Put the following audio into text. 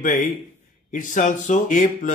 By it's also A plus.